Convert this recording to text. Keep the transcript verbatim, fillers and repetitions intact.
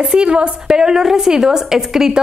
Residuos, pero los residuos escritos.